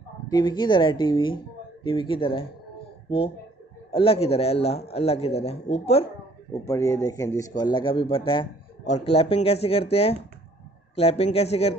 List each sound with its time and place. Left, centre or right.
0.3 s a man's voice: centre
3.9 s a man's voice: left
6.5 s a man's voice: centre